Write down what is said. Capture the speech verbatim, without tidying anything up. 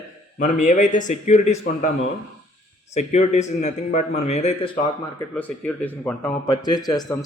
మనం ఏవైతే securities కొంటామో, securities is nothing but మనం ఏదైతే స్టాక్ మార్కెట్లో సెక్యూరిటీస్ని కొంటామో, పర్చేస్ చేస్తాం.